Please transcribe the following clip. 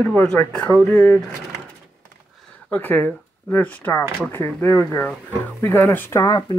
Was I coated. Okay, let's stop. Okay, there we go. We gotta stop and